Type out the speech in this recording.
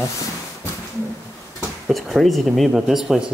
What's crazy to me about this place